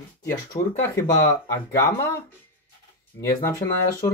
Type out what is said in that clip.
Jaszczurka, chyba agama? Nie znam się na jaszczurkach.